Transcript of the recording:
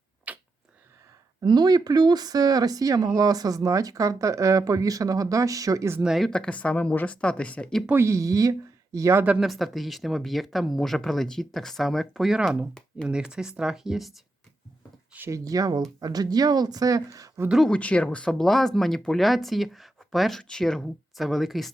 Ну і плюс Росія могла осознати, карта повішеного, да, що із нею таке саме може статися. І по її ядерним стратегічним об'єктам може прилетіти так само, як по Ірану. І в них цей страх є. Ще й дьявол. Адже дьявол — це в другу чергу соблазн, маніпуляції, в першу чергу це великий